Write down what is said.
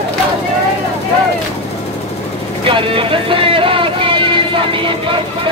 गर्म सहरा की ज़मीं पर।